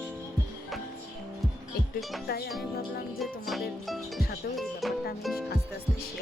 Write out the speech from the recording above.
একটু তাই আমি ভাবলাম যে তোমাদের সাথেও এই ব্যাপারটা আমি আস্তে আস্তে।